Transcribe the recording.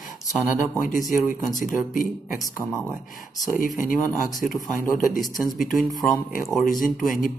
So another point is here, we consider P x comma y. So if anyone asks you to find out the distance between from a origin to any